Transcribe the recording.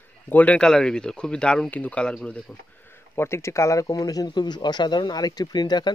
Golden কালারের ভিতর খুবই দারুণ কিন্তু কালারগুলো দেখুন, প্রত্যেকটি কালার কম্বিনেশন খুবই অসাধারণ। আরেকটি প্রিন্ট দেখান।